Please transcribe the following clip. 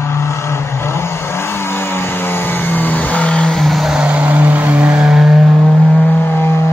(no speech)